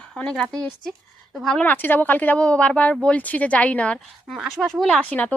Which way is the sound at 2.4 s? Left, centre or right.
Centre.